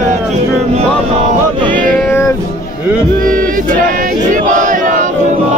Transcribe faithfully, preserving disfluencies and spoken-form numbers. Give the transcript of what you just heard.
Tüm Üç renkli bayrağım.